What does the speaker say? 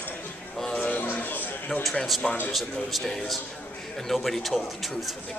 No transponders in those days, and nobody told the truth when they